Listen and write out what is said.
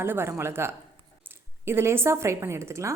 4 வரமிளகா. இது லேசாக ஃப்ரை பண்ணி எடுத்துக்கலாம்.